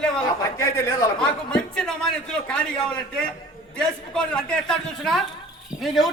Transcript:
ఆ పంచాయతీ లేదు వాళ్ళకు. మాకు మంచి నమాన ఎద్దులు ఖాళీ కావాలంటే దేశపు కోడలు అంటే ఎట్లా చూసినా నేను.